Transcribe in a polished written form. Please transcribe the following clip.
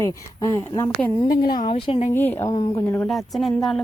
നമുക്ക് എന്തെങ്കിലും ആവശ്യമുണ്ടെങ്കിൽ കുഞ്ഞുണ്ണിക്കുട്ടന്റെ അച്ഛൻ എന്താണ്.